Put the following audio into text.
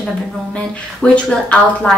Of enrollment, which will outline